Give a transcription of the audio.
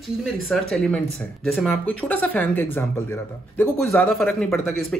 चीज में research elements हैं। जैसे मैं आपको एक छोटा सा फैन का एग्जांपल दे रहा था, देखो कोई ज्यादा फर्क नहीं पड़ता कि इस पे।